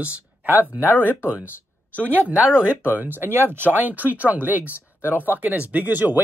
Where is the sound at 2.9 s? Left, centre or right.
Right.